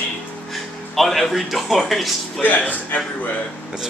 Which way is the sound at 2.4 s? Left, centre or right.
Left.